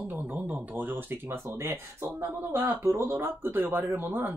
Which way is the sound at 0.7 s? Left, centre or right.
Right.